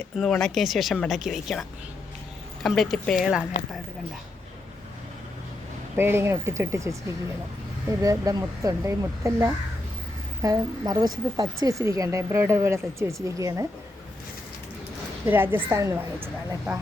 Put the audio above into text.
ഒന്ന് ഉണക്കിയ ശേഷം മടക്കി വയ്ക്കണം. കംപ്ലീറ്റ് പേളാണ് കേട്ടോ. ഇത് കണ്ടോ, പേളിങ്ങനെ ഒട്ടിച്ചൊട്ടിച്ച് വെച്ചിരിക്കുകയാണ്. ഇത് ഇവിടെ മുത്തുണ്ട്. ഈ മുത്തെല്ലാം മറുവശത്ത് തച്ച് വെച്ചിരിക്കുകയാണ്, എംബ്രോയ്ഡറി പോലെ തച്ച് വെച്ചിരിക്കുകയാണ്. ഇത് രാജസ്ഥാനിൽ നിന്ന് വാങ്ങിച്ചതാണ് കേട്ടോ.